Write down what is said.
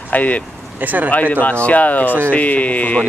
Ese respeto, hay demasiado, ¿no? Sí.